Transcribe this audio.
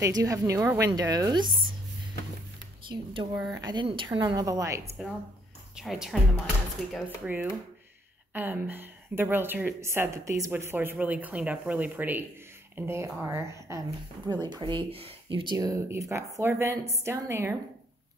They do have newer windows. Cute door. I didn't turn on all the lights, but I'll try to turn them on as we go through. The realtor said that these wood floors really cleaned up really pretty, and they are really pretty. You've got floor vents down there.